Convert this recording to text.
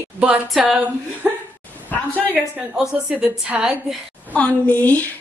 But I'm sure you guys can also see the tag on me.